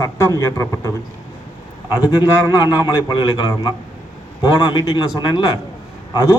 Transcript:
சட்டம் இயற்றப்பட்டது. அதுக்கு காரணம் அண்ணாமலை பல்கலைக்கழகம் தான். போன மீட்டிங்கில் சொன்னேன்ல, அதுவும்.